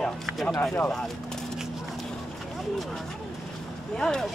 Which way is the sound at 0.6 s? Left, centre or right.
Left.